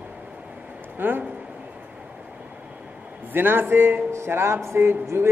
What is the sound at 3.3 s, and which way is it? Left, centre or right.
Speech, right.